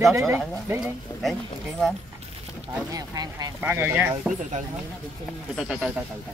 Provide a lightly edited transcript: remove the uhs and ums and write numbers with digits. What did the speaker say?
Đi. Đi, lên. Rồi nha, khoan. Ba người nha. Từ từ.